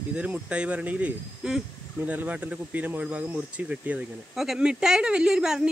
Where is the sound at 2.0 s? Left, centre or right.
Right.